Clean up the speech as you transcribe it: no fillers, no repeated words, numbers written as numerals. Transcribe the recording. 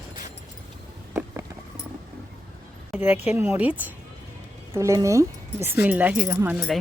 দেখেন মরিচ তুলে নেই। বিসমিল্লাহির রহমানির রহিম।